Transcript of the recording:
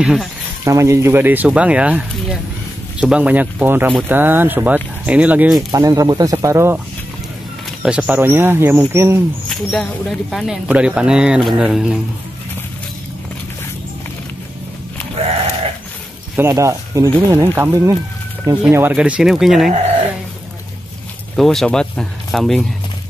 Namanya juga di Subang ya. Iya. Subang banyak pohon rambutan, sobat. Ini lagi panen rambutan separuh. Separuhnya ya mungkin udah dipanen. Udah dipanen bener ini. Dan ada ini juga ya, Neng, kambing nih yang punya warga di sini mungkin ya, Neng. Iya, yang punya warga. Tuh sobat, nah, kambing.